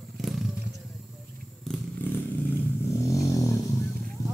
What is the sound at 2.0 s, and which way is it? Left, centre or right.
Vehicle, left.